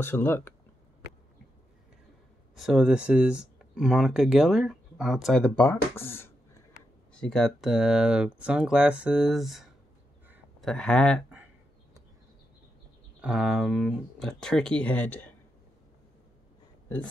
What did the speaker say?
Look. So this is Monica Geller outside the box. She got the sunglasses, the hat, a turkey head. This